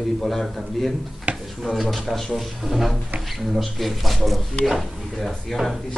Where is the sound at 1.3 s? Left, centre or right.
Right.